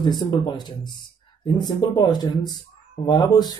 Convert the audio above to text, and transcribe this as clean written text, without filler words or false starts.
The simple past tense. In simple past tense, verbs.